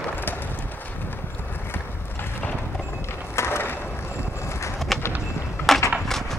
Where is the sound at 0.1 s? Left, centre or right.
Left.